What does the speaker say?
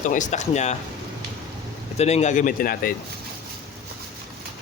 Itong stock niya, ito na yung gagamitin natin.